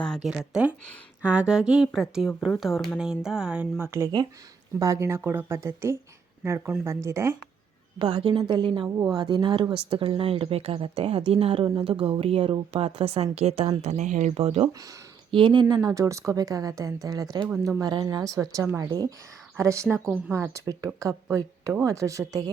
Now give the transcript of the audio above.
ಆಗಿರುತ್ತೆ. ಹಾಗಾಗಿ ಪ್ರತಿಯೊಬ್ಬರು ತವ್ರ ಮನೆಯಿಂದ ಹೆಣ್ಮಕ್ಳಿಗೆ ಬಾಗಿಣ ಕೊಡೋ ಪದ್ಧತಿ ನಡ್ಕೊಂಡು ಬಂದಿದೆ. ಬಾಗಿಣದಲ್ಲಿ ನಾವು 16 ವಸ್ತುಗಳನ್ನ ಇಡಬೇಕಾಗತ್ತೆ. 16 ಅನ್ನೋದು ಗೌರಿಯ ರೂಪ ಅಥವಾ ಸಂಕೇತ ಅಂತಲೇ ಹೇಳ್ಬೋದು. ಏನೇನ ನಾವು ಜೋಡಿಸ್ಕೋಬೇಕಾಗತ್ತೆ ಅಂತ ಹೇಳಿದ್ರೆ, ಒಂದು ಮರನ ಸ್ವಚ್ಛ ಮಾಡಿ ಅರಶಿನ ಕುಂಕುಮ ಹಚ್ಬಿಟ್ಟು ಕಪ್ಪು ಇಟ್ಟು ಅದ್ರ ಜೊತೆಗೆ.